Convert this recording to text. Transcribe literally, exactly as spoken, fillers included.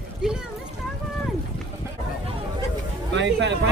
Dile dónde estaban.